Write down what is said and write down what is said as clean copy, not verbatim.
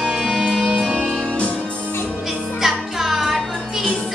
This dockyard would be